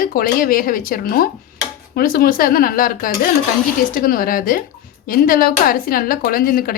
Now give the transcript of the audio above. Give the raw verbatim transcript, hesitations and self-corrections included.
கொலைய வேக வச்சிடணும். முழுசு முழுசாக இருந்தால் நல்லா இருக்காது, அந்த கஞ்சி டேஸ்ட்டுக்கு வந்து வராது. எந்த அளவுக்கு அரிசி நல்லா குழஞ்சிருந்து கிடை.